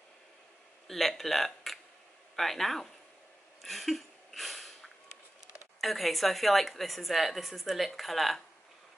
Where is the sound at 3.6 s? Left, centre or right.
Centre.